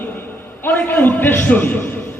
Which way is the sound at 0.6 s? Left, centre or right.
Left.